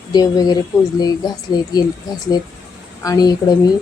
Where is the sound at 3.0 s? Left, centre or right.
Centre.